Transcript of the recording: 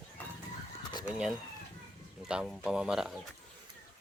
So ganyan yung tamang pamamaraan.